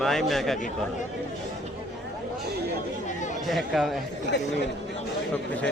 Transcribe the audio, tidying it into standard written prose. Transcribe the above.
ভাই একা কি করো? একা তুমি শক্তিশালী।